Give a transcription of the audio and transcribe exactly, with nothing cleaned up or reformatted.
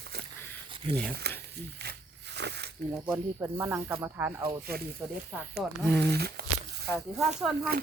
อยู่นี่ครับ นี่แหละบนที่เพิ่นมานั่งกรรมฐานเอาตัวดีตัวเด็ดฝากต้นเนาะ อืม ค่ะสิพาส่วนทาง